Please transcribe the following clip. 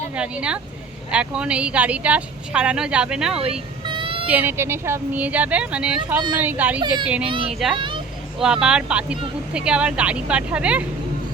জানি না। এখন এই গাড়িটা সারানো যাবে না, ওই টেনে টেনে সব নিয়ে যাবে, মানে সব নয় গাড়ি যে টেনে নিয়ে যায়। ও আবার পাতিপুকুর থেকে আবার গাড়ি পাঠাবে।